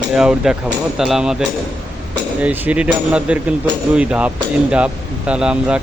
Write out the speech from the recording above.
Layout দেখাবো। তাহলে আমাদের এই সিঁড়িটা আপনাদের কিন্তু 2 ধাপ 3 ধাপ। তাহলে আমরা